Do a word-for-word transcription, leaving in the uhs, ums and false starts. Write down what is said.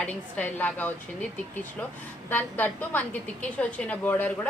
Style లాగా వచ్చింది థిక్కిష్ లో. దాని దట్ మనకి థిక్కిష్ వచ్చిన బోర్డర్ కూడా.